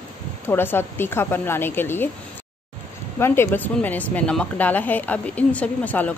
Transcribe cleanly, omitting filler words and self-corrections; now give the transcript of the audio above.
थोड़ा सा तीखापन लाने के लिए। 1 टेबलस्पून मैंने इसमें नमक डाला है। अब इन सभी मसालों।